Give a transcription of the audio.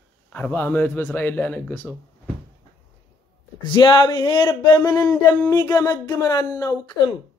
40 ዓመት በእስራኤል ላይ ያነገሰው። እግዚአብሔር በምን እንደሚገመግመን አናውቅም።